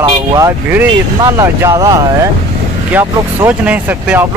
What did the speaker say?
हुआ है। भीड़ इतना ज़्यादा है कि आप लोग सोच नहीं सकते। आप लोग।